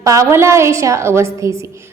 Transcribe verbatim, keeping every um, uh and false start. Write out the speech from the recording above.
पावला ऐशा अवस्थेसी.